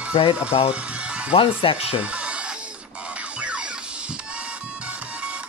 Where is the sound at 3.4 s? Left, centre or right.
Right.